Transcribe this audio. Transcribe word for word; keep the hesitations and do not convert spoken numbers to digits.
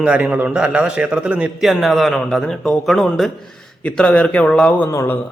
കാര്യങ്ങളുണ്ട്. അല്ലാതെ ക്ഷേത്രത്തിൽ നിത്യ അന്നദാനമുണ്ട്. അതിന് ടോക്കണും ഉണ്ട്, ഇത്ര പേർക്കേ ഉള്ളാവൂ എന്നുള്ളത്.